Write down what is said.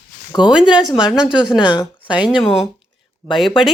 గోవిందరాజు మరణం చూసిన సైన్యము భయపడి.